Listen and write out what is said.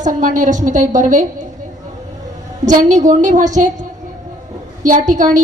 सन्मान्य रश्मिताई बर्वे, ज्यांनी गोंडी भाषेत या ठिकाणी.